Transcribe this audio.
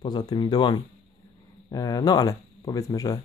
Poza tymi dołami. No ale powiedzmy, że